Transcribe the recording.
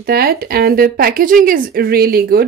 That, and the packaging is really good.